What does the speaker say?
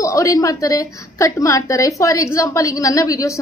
ಅವ್ರೇನ್ ಮಾಡ್ತಾರೆ, ಕಟ್ ಮಾಡ್ತಾರೆ. ಫಾರ್ ಎಕ್ಸಾಂಪಲ್, ಈಗ ನನ್ನ ವಿಡಿಯೋಸ್.